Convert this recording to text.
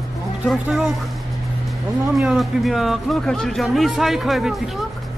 Aa, bu tarafta yok. Allah'ım ya Rabbim ya, aklımı kaçıracağım. Nisa'yı kaybettik.